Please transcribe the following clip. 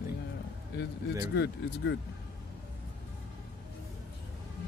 Yeah, it's good. It's good.